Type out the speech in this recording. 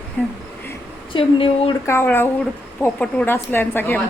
चिमणी उड, कावळा उड, पोपट उड असल्यांचा गेम.